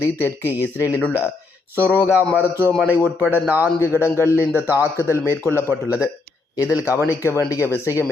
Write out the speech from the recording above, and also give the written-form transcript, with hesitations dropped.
தெற்கு இஸ்ரேலில் உள்ள சொரோகா மருத்துவமனை உட்பட 4 இடங்களில் இந்த தாக்குதல் மேற்கொள்ளப்பட்டுள்ளது. இதில் கவனிக்க வேண்டிய விஷயம்.